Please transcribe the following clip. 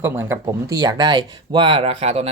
ก็เหมือนกับผมที่อยากได้ว่าราคาตอนนั้น